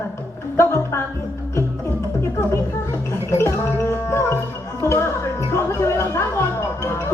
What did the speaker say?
ต้องลงตามนี้ เดี๋ยวก่อนพี่คะเดี๋ยวก่อน ตัวลงพระเจริญช้างก่อน